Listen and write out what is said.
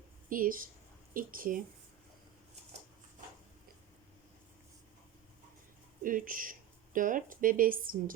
1, 2, 3, 4 ve 5 zincir.